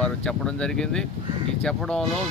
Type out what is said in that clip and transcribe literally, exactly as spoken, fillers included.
వారు చెప్పడం జరిగింది. ఈ చెప్పడంలో.